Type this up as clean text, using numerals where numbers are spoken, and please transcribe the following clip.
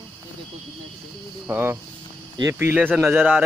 ये देखो कितने अच्छे। हाँ ये पीले से नजर आ रहे।